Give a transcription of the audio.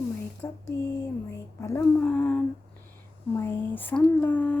May kape, may palaman, may sunlight.